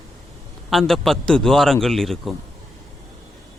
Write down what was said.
அந்த 10 துவாரங்கள் இருக்கும்.